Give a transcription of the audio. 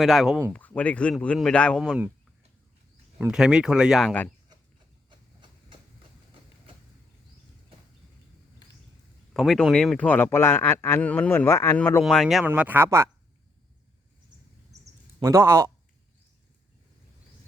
ไม่ได้เพราะผมไม่ได้ขึ้นพื้นไม่ได้เพราะมัน ใช้มีดคนละอย่างกัน พอมีดตรงนี้มีทั่วเราปลาอันมันเหมือนว่าอันมันลงมาอย่างเงี้ยมันมาทับอ่ะ เหมือนต้องเอา